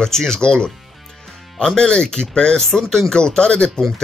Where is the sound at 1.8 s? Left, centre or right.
Centre.